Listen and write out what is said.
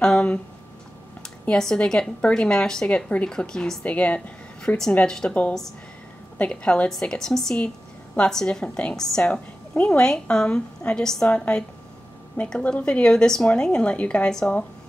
Yeah, so they get Birdie mash, they get Birdie cookies, they get fruits and vegetables, they get pellets, they get some seed, lots of different things. So anyway, I just thought I'd make a little video this morning and let you guys all